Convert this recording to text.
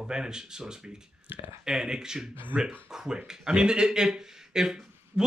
Advantage, so to speak. Yeah. And it should rip quick. I mean, if.